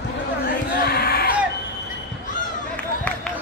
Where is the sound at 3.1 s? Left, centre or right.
Centre.